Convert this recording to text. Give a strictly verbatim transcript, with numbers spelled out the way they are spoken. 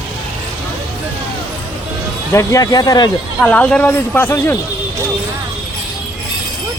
જગ્યા ક્યાં રહેજો. આ લાલ દરવાજો પાછળ છે ને.